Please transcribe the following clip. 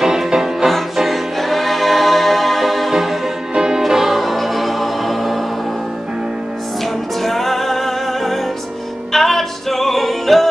I'm tripping. Sometimes I just don't know.